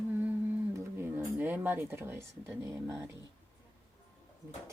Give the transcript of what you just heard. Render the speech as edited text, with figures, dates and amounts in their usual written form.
여기는 4마리 들어가 있습니다. 4마리. 밑에.